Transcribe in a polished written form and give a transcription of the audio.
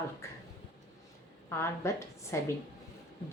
Albert Sabin.